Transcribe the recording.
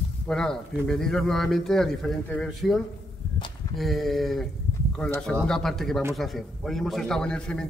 Pues nada, bienvenidos nuevamente a diferente versión, con la segunda parte que vamos a hacer. Hoy hemos estado en el cementerio.